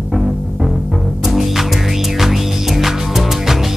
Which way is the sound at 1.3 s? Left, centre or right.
Centre.